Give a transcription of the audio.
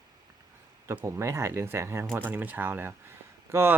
แต่ผมไม่ถ่ายเรืองแสงให้นะเพราะว่าตอนนี้มันเช้าแล้ว ก็